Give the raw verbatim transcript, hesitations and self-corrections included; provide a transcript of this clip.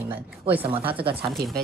你们为什么它这个产品非。